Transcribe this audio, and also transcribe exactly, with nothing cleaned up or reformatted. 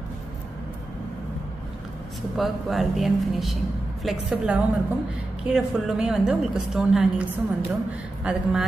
Super quality and finishing, ஃப்ளெக்சிபிளாகவும் இருக்கும். கீழே ஃபுல்லுமே வந்து உங்களுக்கு ஸ்டோன் ஹேங்கிங்ஸும் வந்துடும். அதுக்கு.